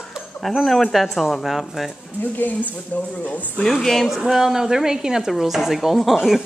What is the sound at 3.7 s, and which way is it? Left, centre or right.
Speech, centre.